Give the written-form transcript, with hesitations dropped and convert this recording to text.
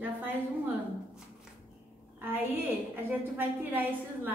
Já faz um ano. Aí a gente vai tirar esses